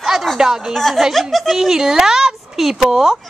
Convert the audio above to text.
Other doggies is, as you see, he loves people.